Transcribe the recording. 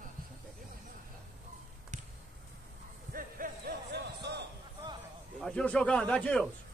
Adilson jogando, Adilson.